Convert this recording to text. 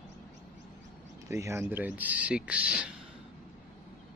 306.